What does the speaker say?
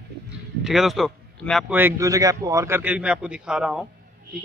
ठीक है दोस्तों, तो मैं आपको एक दो जगह आपको और करके भी मैं आपको दिखा रहा हूँ, ठीक।